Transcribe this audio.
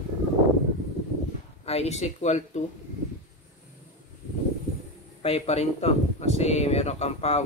I is equal to pi pa rin to kasi meron kang power.